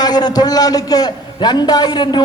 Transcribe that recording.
ഒരു തൊഴിലാളിക്ക് 2000 രൂപ.